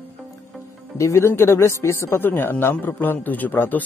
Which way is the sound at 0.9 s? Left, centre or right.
Left.